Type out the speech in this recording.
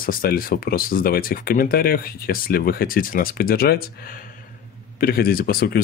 Остались вопросы, задавайте их в комментариях. Если вы хотите нас поддержать, переходите по ссылке.